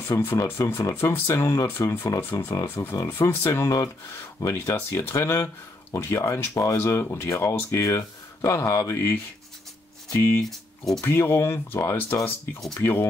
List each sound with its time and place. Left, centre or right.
0.1 s speech: left